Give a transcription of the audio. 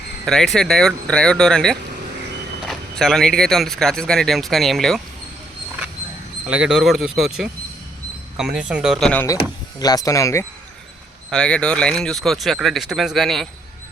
Right side driver door అండి, చాలా నీట్గా అయితే ఉంది. స్క్రాచెస్ కానీ డెంట్స్ కానీ ఏం లేవు. అలాగే డోర్ కూడా చూసుకోవచ్చు, కాంబినేషన్ డోర్తోనే ఉంది, గ్లాస్తోనే ఉంది. అలాగే డోర్ లైనింగ్ చూసుకోవచ్చు, ఎక్కడ డిస్టర్బెన్స్ కానీ.